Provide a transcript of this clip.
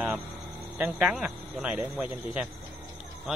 Trắng trắng à, chỗ này để em quay cho anh chị xem. Đó,